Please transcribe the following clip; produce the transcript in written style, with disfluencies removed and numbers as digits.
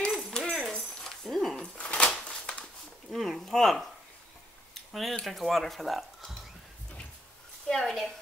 Hold on. I need a drink of water for that. Yeah, we do.